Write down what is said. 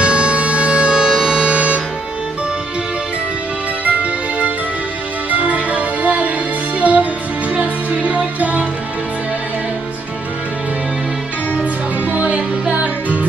I have a letter, monsieur, it's addressed to your daughter, Cosette. It's from a boy at the Bowery.